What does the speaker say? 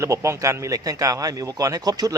ระบบป้องกันมีเหล็กแท่งกาวให้มีอุปกรณ์ให้ครบชุดเลย